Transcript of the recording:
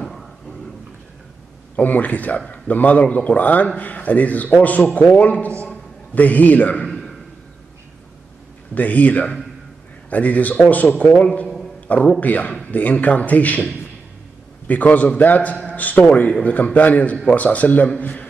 Umm al-Kitab, the mother of the Quran, and it is also called the healer. The healer. And it is also called Al-Ruqya, the incantation. Because of that story of the companions of Prophet ﷺ.